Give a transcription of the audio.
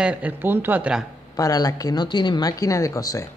El punto atrás, para las que no tienen máquina de coser.